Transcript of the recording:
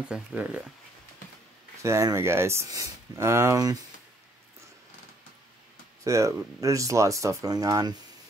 Okay, there we go. So yeah, anyway, guys. So yeah, there's just a lot of stuff going on.